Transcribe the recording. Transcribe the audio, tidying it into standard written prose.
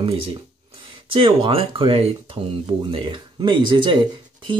咩意思？即係話咧，佢係同伴嚟嘅。咩意思？即係。